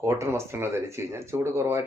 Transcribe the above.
Cotton വസ്ത്രങ്ങൾ ധരിച്ചു കഴിഞ്ഞാൽ ചൂട് കുറവായിട്ട്.